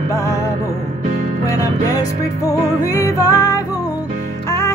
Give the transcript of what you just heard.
Bible. When I'm desperate for revival, I